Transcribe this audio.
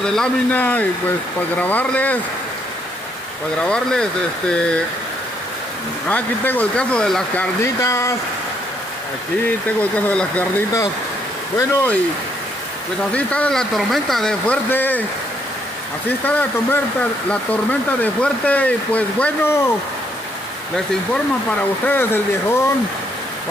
De lámina y pues para grabarles, aquí tengo el caso de las carnitas. Aquí tengo el caso de las carnitas. Bueno, y pues así está la tormenta de fuerte. Así está la tormenta de fuerte. Y pues bueno, les informo para ustedes el viejón.